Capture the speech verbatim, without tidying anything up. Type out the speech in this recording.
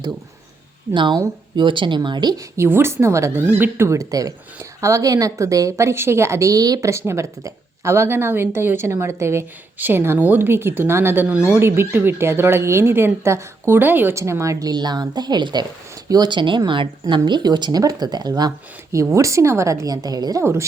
ನಾವು ಯೋಚನೆ ಮಾಡಿ ಈ ವುಡ್ಸ್ನ ವರದಿಯನ್ನು ಬಿಟ್ಟು ಬಿಡ್ತೇವೆ. ಆವಾಗ ಏನಾಗ್ತದೆ? ಪರೀಕ್ಷೆಗೆ ಅದೇ ಪ್ರಶ್ನೆ ಬರ್ತದೆ. ಆವಾಗ ನಾವು ಎಂಥ ಯೋಚನೆ ಮಾಡ್ತೇವೆ? ಶೇ, ನಾನು ಓದಬೇಕಿತ್ತು, ನಾನು ಅದನ್ನು ನೋಡಿ ಬಿಟ್ಟು ಬಿಟ್ಟೆ, ಅದರೊಳಗೆ ಏನಿದೆ ಅಂತ ಕೂಡ ಯೋಚನೆ ಮಾಡಲಿಲ್ಲ ಅಂತ ಹೇಳ್ತೇವೆ. ಯೋಚನೆ ಮಾಡಿ ನಮಗೆ ಯೋಚನೆ ಬರ್ತದೆ ಅಲ್ವಾ? ಈ ವುಡ್ಸಿನ ವರದಿ ಅಂತ ಹೇಳಿದರೆ ಅವರು.